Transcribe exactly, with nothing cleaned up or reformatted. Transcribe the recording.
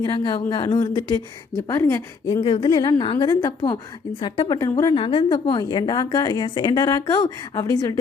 அவங்க. அனு இருந்துட்டு, இங்கே பாருங்கள், எங்கள் இதில் எல்லாம் நாங்கள் தான் தப்போம், இந்த சட்டப்பட்டன் பூரா நாங்கள் தான் தப்போம், ஏண்டா அக்கா ஏண்டா ராக்கா அப்படின்னு சொல்லிட்டு.